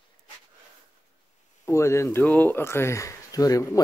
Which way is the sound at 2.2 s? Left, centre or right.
Left.